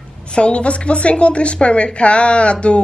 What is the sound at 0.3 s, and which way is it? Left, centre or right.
Speech, left.